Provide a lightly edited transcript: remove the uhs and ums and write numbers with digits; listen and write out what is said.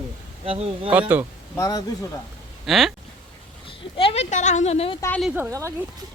কত? ভাড়া 200 টাকা। হ্যাঁ। এবার তারা হামজানে তাইলে ঝরগা লাগে।